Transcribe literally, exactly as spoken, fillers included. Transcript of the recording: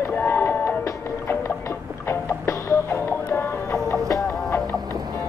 Kulang-kulang.